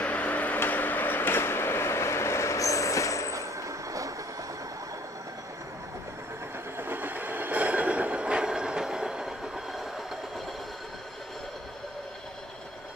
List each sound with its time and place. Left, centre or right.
0.0 s a sound: centre; by 3.3 s left
3.3 s vehicle: right
6.8 s train: right; by 10.4 s centre